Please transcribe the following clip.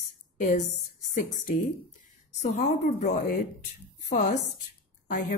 Is 60. So how to draw it? First, I have